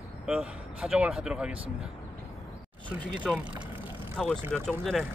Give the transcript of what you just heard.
파종을 하도록 하겠습니다. 숨쉬기 좀 하고 있습니다. 조금 전에.